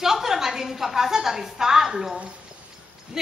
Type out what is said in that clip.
Era mai venuto a casa ad arrestarlo?